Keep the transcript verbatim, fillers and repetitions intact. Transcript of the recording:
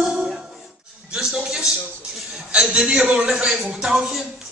De stokjes. En de diabolen leggen we even op het touwtje.